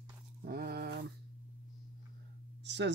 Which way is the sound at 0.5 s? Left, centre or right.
Right.